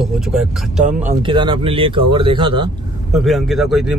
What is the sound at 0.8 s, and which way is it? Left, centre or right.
Speech, centre.